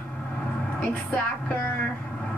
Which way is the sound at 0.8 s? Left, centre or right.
Left.